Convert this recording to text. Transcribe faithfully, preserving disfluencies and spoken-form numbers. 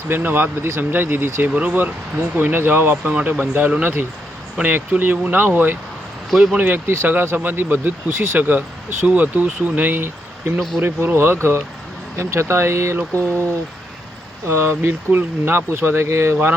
બેનને વાત બધી સમજાવી દીધી છે, બરાબર. હું કોઈને જવાબ આપવા માટે બંધાયેલો નથી, પણ એકચ્યુઅલી એવું ના હોય. કોઈ પણ વ્યક્તિ સગા સંબંધી બધું જ પૂછી શકે, શું હતું શું નહીં, એમનો પૂરેપૂરો હક. એમ છતાં એ લોકો બિલકુલ ના પૂછવા દે કે વારં.